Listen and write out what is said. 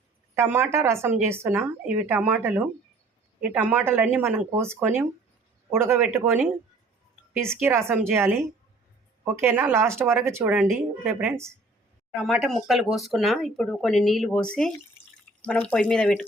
టమాటా రసం చేస్తున్నా. ఇవి టమాటాలు. ఈ టమాటాలన్నీ మనం కోసుకొని ఉడకబెట్టుకొని పిసికి రసం చేయాలి. ఓకేనా? లాస్ట్ వరకు చూడండి. ఓకే ఫ్రెండ్స్, టమాటా ముక్కలు కోసుకున్నా. ఇప్పుడు కొన్ని నీళ్ళు పోసి మనం పొయ్యి మీద.